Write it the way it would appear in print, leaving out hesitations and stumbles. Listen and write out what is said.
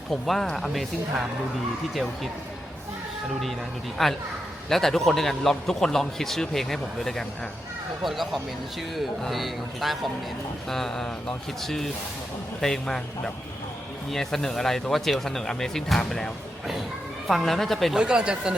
ผมว่า Amazing Time ดูดีที่เจลคิดดูดีนะดูดีอ่ะแล้วแต่ทุกคนด้วยกันลองทุกคนลองคิดชื่อเพลงให้ผมด้วยด้วยกันอ่ะ ทุกคนก็คอมเมนต์ชื่อเพลงใต้คอมเมนต์ ลองคิดชื่อเพลงมาแบบมีเสนออะไรแต่ว่าเจลเสนอ Amazing Time ไปแล้ว ฟังแล้วน่าจะเป็น เฮ้ยกำลังจะเสน